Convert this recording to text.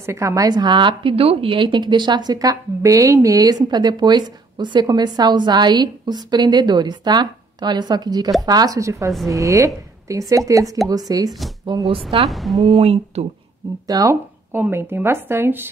Secar mais rápido e aí tem que deixar secar bem mesmo pra depois você começar a usar aí os prendedores, tá? Então, olha só que dica fácil de fazer. Tenho certeza que vocês vão gostar muito. Então, comentem bastante.